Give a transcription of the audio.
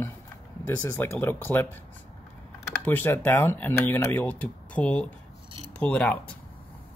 This is like a little clip. Push that down and then you're gonna be able to pull it out.